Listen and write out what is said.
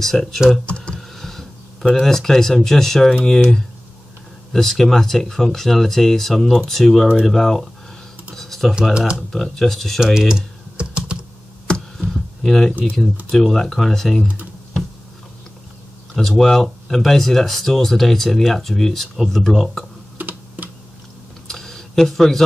etc. But in this case, I'm just showing you the schematic functionality, so I'm not too worried about stuff like that, but just to show you, you know, you can do all that kind of thing as well. And basically that stores the data in the attributes of the block. If, for example,